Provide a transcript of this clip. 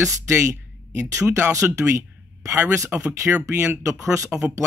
This day in 2003, Pirates of the Caribbean: The Curse of the Black.